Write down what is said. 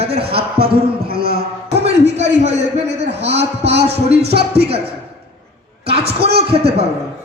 যাদের হাত পা ধরুন ভাঙা, রকমের ভিখারি হয় দেখবেন, এদের হাত পা শরীর সব ঠিক আছে, কাজ করেও খেতে পারবে।